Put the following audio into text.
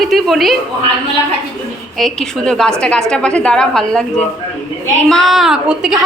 তুই পনির? এই কি সুন্দর গাছটা, গাছটার পাশে দাঁড়া, ভালো লাগছে। মা কোত্থেকে?